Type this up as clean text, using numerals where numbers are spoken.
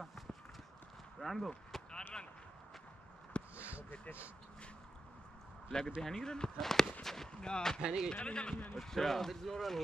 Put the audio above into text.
रहने दो। लेग ते है नहीं करना। अच्छा।